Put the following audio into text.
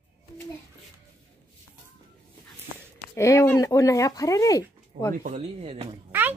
ए, वो नया फरे रे। वो नहीं पगली है,